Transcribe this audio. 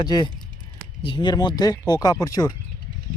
যে ঝিঙের মধ্যে পোকা প্রচুর।